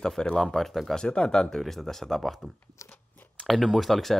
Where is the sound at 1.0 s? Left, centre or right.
Centre.